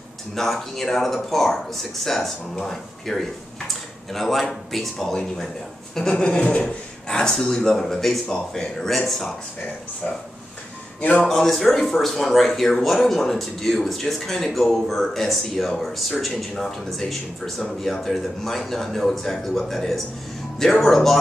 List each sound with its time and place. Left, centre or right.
0.3 s speech: centre
11.0 s a man's voice: left
11.2 s speech: centre